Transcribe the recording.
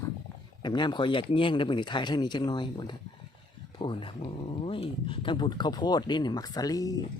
น้ำยามขออยากแย่งได้มื้อนี้ถ่ายทางนี้จักหน่อยพุ่นน่ะ พู้นน่ะโอ้ยทางพุ่นข้าวโพดนี่นี่มักสาลี